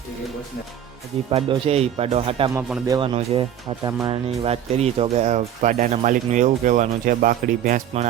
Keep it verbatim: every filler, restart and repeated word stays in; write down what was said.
હજી પાડો છે, એ પાડો હાટામાં પણ દેવાનો છે. હાટામાંની વાત કરીએ તો કે પાડાના માલિકનું એવું કહેવાનું છે, બાખડી ભેંસ પણ.